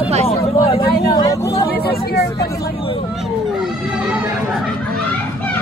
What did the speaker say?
I know.